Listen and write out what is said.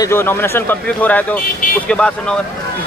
जो nomination complete हो रहा है तो उसके बाद से।